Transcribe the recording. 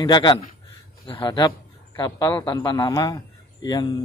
Penindakan terhadap kapal tanpa nama yang